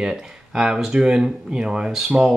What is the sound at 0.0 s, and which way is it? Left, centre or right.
Speech, centre.